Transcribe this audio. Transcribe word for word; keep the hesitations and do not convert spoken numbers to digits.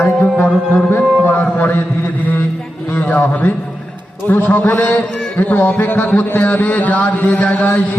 আরেকজন বরণ করবেন, করার পরে ধীরে ধীরে নিয়ে যাওয়া হবে। তো সকলে একটু অপেক্ষা করতে হবে, যার যে জায়গায়।